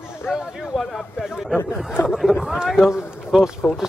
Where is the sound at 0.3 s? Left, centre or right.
Centre.